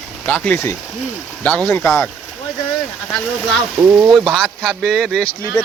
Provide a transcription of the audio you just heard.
কাক লিছি ডাক হোসেন কাক। ওই ভাত খাবে, রেস্ট নিবে।